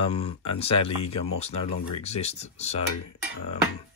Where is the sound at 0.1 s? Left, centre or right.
Centre.